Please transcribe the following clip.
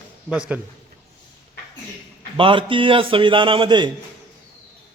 बस खाली. भारतीय संविधानामध्ये.